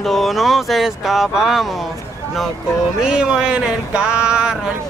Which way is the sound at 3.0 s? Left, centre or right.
Centre.